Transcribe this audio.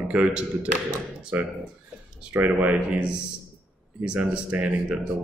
Go to the devil. So straight away he's understanding that the